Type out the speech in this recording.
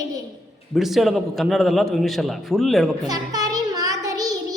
ಬಿಡಿಸಿ ಹೇಳ್ಬೇಕು, ಕನ್ನಡದಲ್ಲ ಅಥವಾ ಇಂಗ್ಲೀಷಲ್ಲ, ಫುಲ್ ಹೇಳ್ಬೇಕು ನನಗೆ. ಸರ್ಕಾರಿ ಮಾದರಿ.